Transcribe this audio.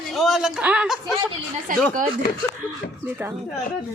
Oh, alam Ah, Si Adeline nasa likod. Dito.